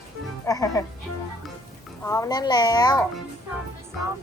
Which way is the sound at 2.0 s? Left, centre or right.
Centre.